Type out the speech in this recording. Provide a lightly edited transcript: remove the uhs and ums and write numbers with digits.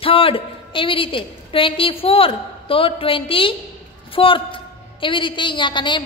Third. એવી રીતે 24 તો 24th. એવી રીતે અહીંયા કને.